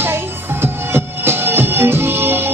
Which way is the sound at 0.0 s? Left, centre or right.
Right.